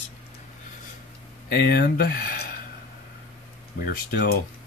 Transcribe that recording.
And we are still